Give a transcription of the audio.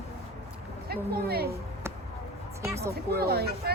너무 재밌었고요.